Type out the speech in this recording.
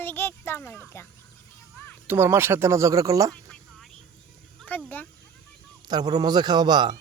তোমার মার সাথে না ঝগড়া করলা, তারপরে মজা খাওয়াবা।